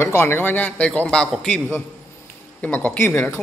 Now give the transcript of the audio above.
Vẫn còn đấy các bác nhá. Đây có ba quả kim thôi. Nhưng mà quả kim thì nó không.